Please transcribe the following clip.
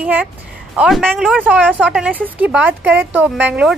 है। और Mangalore short analysis की बात करें तो मैंगलोर।